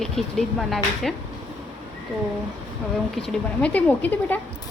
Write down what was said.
ખીચડી જ બનાવી છે. તો હવે હું ખીચડી બનાવી. મેં તે મૂકી દે બેટા.